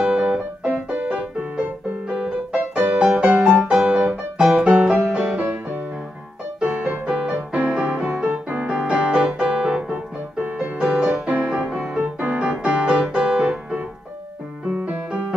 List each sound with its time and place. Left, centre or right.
0.0 s piano: centre
3.1 s music: centre
3.8 s piano: right
6.6 s music: centre
13.0 s piano: centre
14.9 s music: centre